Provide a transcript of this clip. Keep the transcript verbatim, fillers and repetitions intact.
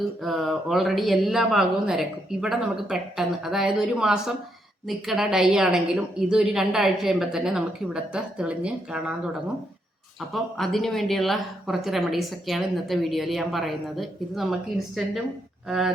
Already എല്ലാ ഭാഗവും നരക്കും. ഇവിടെ നമുക്ക് പെട്ടെന്ന്, അതായത് ഒരു മാസം നിൽക്കണ ഡൈ ആണെങ്കിലും ഇതൊരു രണ്ടാഴ്ച കഴിയുമ്പോൾ തന്നെ നമുക്ക് ഇവിടുത്തെ തെളിഞ്ഞ് കാണാൻ തുടങ്ങും. അപ്പം അതിനു വേണ്ടിയുള്ള കുറച്ച് റെമഡീസൊക്കെയാണ് ഇന്നത്തെ വീഡിയോയിൽ ഞാൻ പറയുന്നത്. ഇത് നമുക്ക് ഇൻസ്റ്റൻറ്റും.